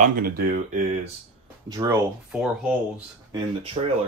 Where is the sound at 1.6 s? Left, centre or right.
Centre.